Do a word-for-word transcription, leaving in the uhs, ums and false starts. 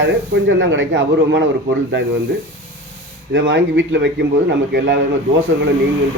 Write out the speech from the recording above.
கொஞ்சம் தான் கிடைக்கும். அபூர்வமான ஒரு பொருள் தான் இது வந்து. இதை வாங்கி வீட்டில் வைக்கும்போது நமக்கு எல்லா விதமான தோஷங்களும் நீங்குன்ற.